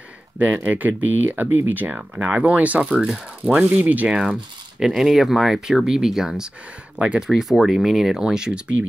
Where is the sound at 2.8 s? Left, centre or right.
Centre.